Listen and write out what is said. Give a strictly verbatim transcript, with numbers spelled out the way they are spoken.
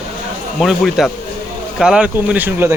মণিপুরি তাঁত। কালার কম্বিনেশনগুলো।